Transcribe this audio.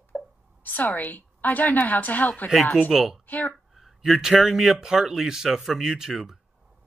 Sorry, I don't know how to help with that. Hey Google. Here. You're tearing me apart, Lisa, from YouTube.